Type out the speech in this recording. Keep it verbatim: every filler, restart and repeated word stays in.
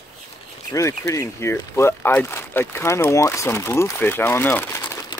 It's really pretty in here, but I, I kinda want some bluefish. I don't know.